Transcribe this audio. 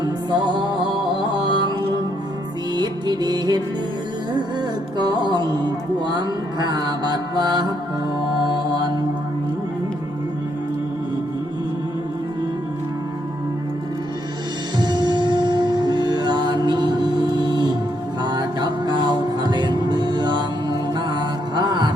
สอง สิทธิเดชลือกองความข้าบัดว่าก่อน เพื่อนี้ข้าจักกล่าวแถลงเรื่องนาคา